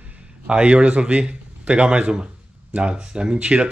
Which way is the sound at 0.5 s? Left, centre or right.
Right.